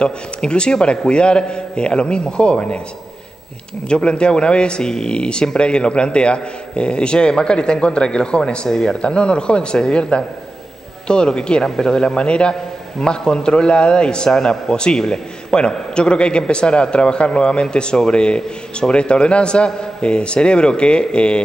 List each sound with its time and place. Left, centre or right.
0.0 s a man's voice: left
3.9 s a man's voice: left
9.0 s a man's voice: left